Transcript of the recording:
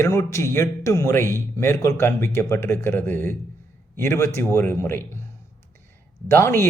208 முறை மேற்கோள் காண்பிக்கப்பட்டிருக்கிறது, 21 முறை. தானியேல்.